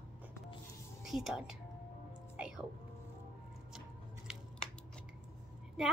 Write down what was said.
He's done. I hope. Now.